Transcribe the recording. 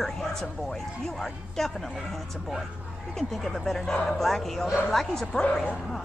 You're a handsome boy. You are definitely a handsome boy. You can think of a better name than Blackie, although Blackie's appropriate. Huh?